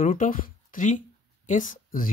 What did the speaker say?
Root of 3 is 0.